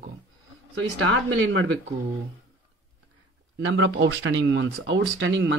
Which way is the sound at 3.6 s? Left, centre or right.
Right.